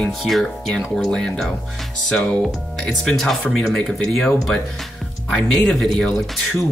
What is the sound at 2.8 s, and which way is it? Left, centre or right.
Speech, centre.